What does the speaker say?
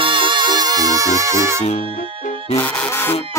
(no speech)